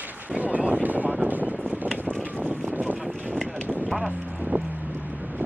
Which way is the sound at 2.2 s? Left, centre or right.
Right.